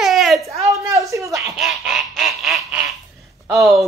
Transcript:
Oh no, she was like, oh.